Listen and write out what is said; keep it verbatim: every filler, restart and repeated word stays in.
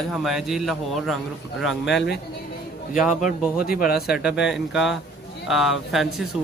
हम आए जी लाहौर रंग रंग महल में। यहाँ पर बहुत ही बड़ा सेटअप है इनका, आ, फैंसी सूट।